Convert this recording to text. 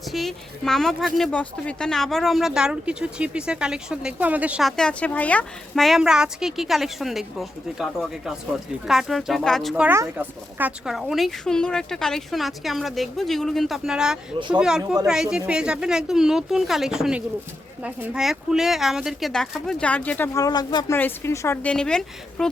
মামা ভাগ্নে বস্ত্রবিতানে আবারও আমরা দারুণ কিছু থ্রি পিসের কালেকশন দেখবো। আমাদের সাথে আছে ভাইয়া। ভাইয়া, আমরা আজকে কি কালেকশন দেখবো? সুতি কাটওয়ার্কে কাজ করা থ্রি পিস। কাটওয়ার্কের কাজ করা অনেক সুন্দর একটা কালেকশন আজকে আমরা দেখব, যেগুলো কিন্তু আপনারা খুবই অল্প প্রাইজে পেয়ে যাবেন। একদম নতুন কালেকশন এগুলো। দেখেন ভাইয়া খুলে আমাদেরকে দেখাবো, যার যেটা ভালো লাগবে আপনারা স্ক্রিনশট দিয়ে নেবেন।